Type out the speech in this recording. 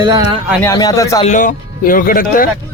आणि आम्ही आता चाललो एवढं.